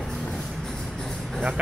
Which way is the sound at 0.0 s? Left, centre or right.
Centre.